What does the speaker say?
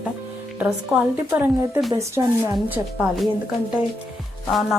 Dress quality పరంగా అయితే best అని చెప్పాలి. ఎందుకంటే నాకు.